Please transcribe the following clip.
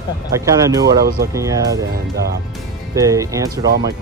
I kind of knew what I was looking at, and they answered all my